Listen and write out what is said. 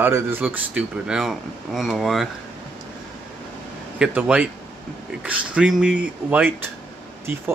It just looks stupid. I don't know why. Get the white, extremely white default.